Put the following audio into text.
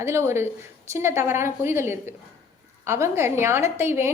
அதில் ஒரு சின்ன தவறான புரிதல் இருக்குது. அவங்க ஞானத்தை.